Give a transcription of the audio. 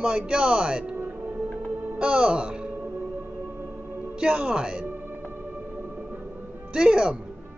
My god. Ugh. God. Damn.